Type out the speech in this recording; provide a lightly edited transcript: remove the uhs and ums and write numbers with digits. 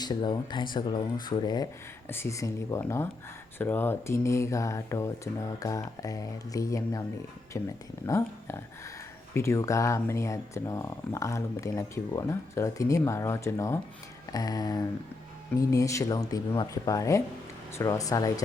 ရှစ်လုံးထိုင်းစကားလုံးဆိုတဲ့အစီအစဉ်လေးပေါ့နော်ဆိုတော့ဒီနေ့ကတော့ကျွန်တော်က၄ရက်မြောက်နေ့ဖြစ်မယ်ထင်တယ်နော်ဗီဒီယိုကမနေ့ကကျွန်တော်မအားလို့မတင်လိုက်ဖြစ်ဘူးပေါ့နော်ဆိုတော့ဒီနေ့မှာတော့ကျွန်တော်မိနစ်ရှစ်လုံးတင်ပေးမှာဖြစ်ပါတယ်ဆိုတော့စလိုက်ကြ။